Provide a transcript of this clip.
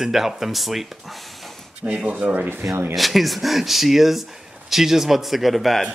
To help them sleep. Mabel's already feeling it. She just wants to go to bed.